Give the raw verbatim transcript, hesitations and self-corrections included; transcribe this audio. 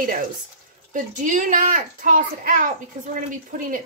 But do not toss it out because we're gonna be putting it